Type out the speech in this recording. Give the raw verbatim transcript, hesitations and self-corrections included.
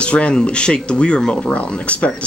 Just randomly shake the Wii Remote around and expect to